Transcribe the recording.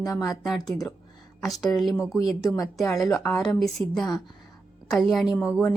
ಮಾತನಾಡ್ತಿದ್ರು. ಅಷ್ಟರಲ್ಲಿ ಮಗು ಎದ್ದು ಮತ್ತೆ ಅಳಲು ಆರಂಭಿಸಿದ್ದ ಕಲ್ಯಾಣಿ ಮಗುವನ್ನು.